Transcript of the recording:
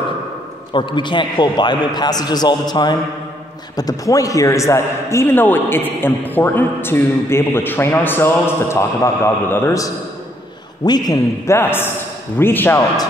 Or we can't quote Bible passages all the time. But the point here is that even though it's important to be able to train ourselves to talk about God with others, we can best reach out.